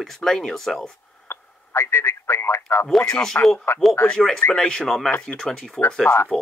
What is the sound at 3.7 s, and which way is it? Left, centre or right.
Speech, left.